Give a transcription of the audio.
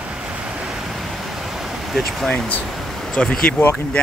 Ditch Plains. So if you keep walking down.